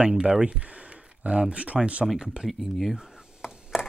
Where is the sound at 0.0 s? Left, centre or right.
Centre.